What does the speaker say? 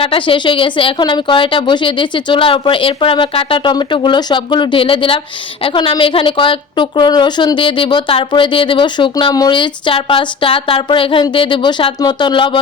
কাটা শেষ হয়ে গেছে। এখন আমি কড়াইটা বসিয়ে দিচ্ছি চুলার উপর। এরপর আমার কাটা টমেটোগুলো সবগুলো ঢেলে দিলাম। এখন আমি এখানে কয়েক টুকরো রসুন দিয়ে দিব, তারপরে দিয়ে দিব শুকনা মরিচ 4-5টা, তারপরে এখানে দিয়ে দিব স্বাদ মতন লবণ।